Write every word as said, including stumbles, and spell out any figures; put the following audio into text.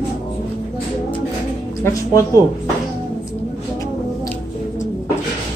Next point two.